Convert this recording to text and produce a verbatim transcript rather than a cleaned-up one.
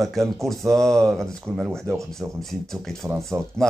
كان كورسه غادي تكون مع الوحدة وخمسة وخمسين بتوقيت فرنسا و اثناش.